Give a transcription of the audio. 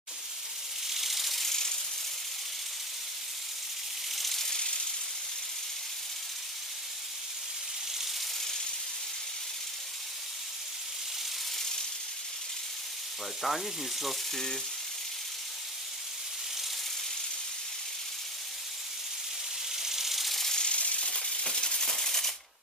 Létání v místnosti.